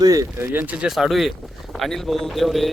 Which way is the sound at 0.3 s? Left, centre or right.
Right.